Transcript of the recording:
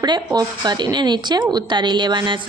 આપણે ઓફ કરીને નીચે ઉતારી લેવાના છે.